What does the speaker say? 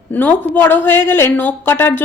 নখ বড় হয়ে গেলে নখ কাটার জন্য।